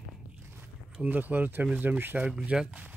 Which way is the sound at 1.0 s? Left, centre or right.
Right.